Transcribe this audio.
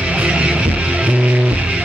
(no speech)